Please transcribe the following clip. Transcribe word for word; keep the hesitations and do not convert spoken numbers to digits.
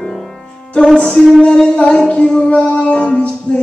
Don't see many like you around these places.